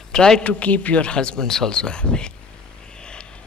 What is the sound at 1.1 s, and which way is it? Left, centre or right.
A woman's voice, left.